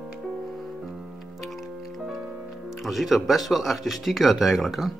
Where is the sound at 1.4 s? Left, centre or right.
Centre.